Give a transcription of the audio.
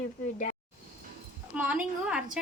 Morning urgent.